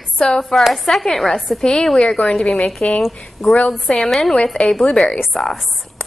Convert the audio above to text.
So for our second recipe, we are going to be making grilled salmon with a blueberry sauce.